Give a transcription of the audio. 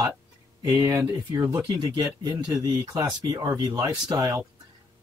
And if you're looking to get into the Class B RV lifestyle,